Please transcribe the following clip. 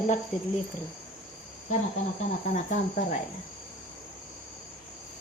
लागतात लेकरं. कना कना कना कना काम करायला.